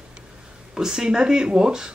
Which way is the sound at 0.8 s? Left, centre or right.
Centre.